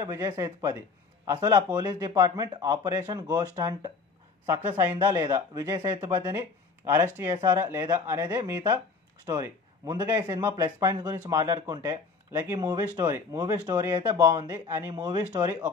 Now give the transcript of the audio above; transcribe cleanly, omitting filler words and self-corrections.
విజయ్ సేతుపతి. అసలు ఆ police department operation ghost hunt success అయిందా లేదా, విజయ్ సేతుపతిని అరెస్ట్ చేశారా లేదా అనేది మిగతా స్టోరీ. ముందుగా ఈ cinema plus points గురించి మాట్లాడుకుంటే, లైక్ ఈ మూవీ స్టోరీ అయితే బాగుంది. అండ్ ఈ మూవీ స్టోరీ.